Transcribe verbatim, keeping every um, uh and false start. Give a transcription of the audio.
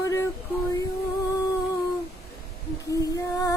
কইও গিয়া।